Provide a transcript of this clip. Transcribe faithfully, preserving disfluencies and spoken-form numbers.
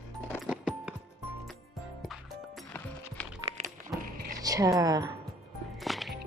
আচ্ছা।